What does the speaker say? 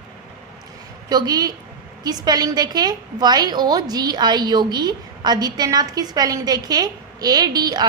योगी की स्पेलिंग देखें YOGI योगी। आदित्यनाथ की स्पेलिंग देखें ADITYANATH।